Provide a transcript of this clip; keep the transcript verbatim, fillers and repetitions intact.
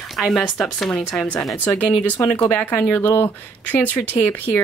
I messed up so many times on it. So again, you just want to go back on your little transfer tape here.